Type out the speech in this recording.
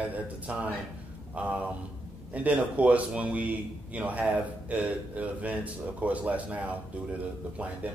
At the time. And then, of course, when we, have events, of course, less now due to the pandemic.